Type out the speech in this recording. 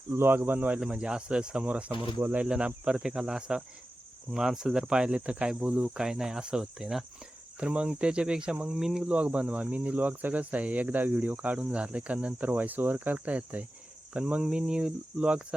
Vlog बनवायला म्हणजे असं समोरासमोर बोलायला ना, प्रत्येकाला असं माणसं जर पाहिले तर काय बोलू काय नाही असं होतं आहे ना. तर मग त्याच्यापेक्षा मग मिनी व्लॉग बनवा. मिनी व्लॉगचं कसं आहे, एकदा व्हिडिओ काढून झालं का नंतर व्हॉइस ओव्हर करता येतं आहे. पण मग मिनी व्लॉगचा.